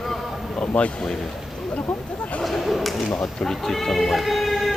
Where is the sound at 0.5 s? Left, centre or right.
Left.